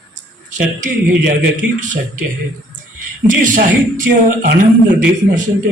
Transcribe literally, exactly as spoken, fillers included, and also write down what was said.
सत्य हे जागतिक सत्य आहे. जे साहित्य आनंद देत नसेल ते.